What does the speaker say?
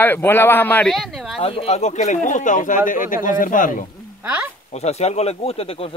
Vos la vas a amar. Algo que les gusta, o sea, es de conservarlo. ¿Ah? O sea, si algo les gusta, es de conservarlo.